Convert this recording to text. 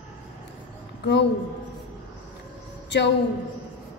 ઘઉં, ચૌ.